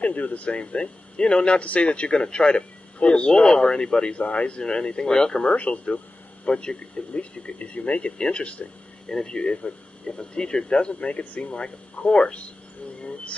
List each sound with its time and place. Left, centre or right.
0.0 s speech: left
4.2 s speech: left
5.6 s speech: left
11.6 s speech: left
13.0 s a sound: left